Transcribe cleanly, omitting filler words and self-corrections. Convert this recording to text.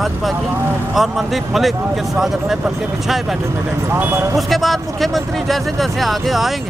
भाजपा की और मनदीप मलिक उनके स्वागत में पलके बिछाए बैठे मिलेंगे। उसके बाद मुख्यमंत्री जैसे जैसे आगे आएंगे।